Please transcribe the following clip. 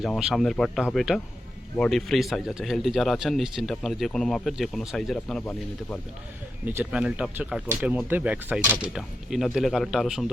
জামার সামনের পার্টটা হবে এটা, body free size আছে। হেলদি যারা আছেন নিশ্চিন্তে আপনারা যে কোনো মাপের যে কোনো সাইজের আপনারা বানিয়ে নিতে পারবেন। নিচের প্যানেলটা হচ্ছে কাটওয়ার্কের মধ্যে, ব্যাক সাইড হবে এটা। ইনার দিলে কালারটা আরও সুন্দর।